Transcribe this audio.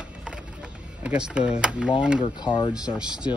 I guess the longer cards are still.